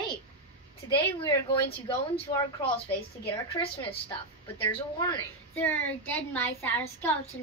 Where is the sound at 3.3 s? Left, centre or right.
Centre.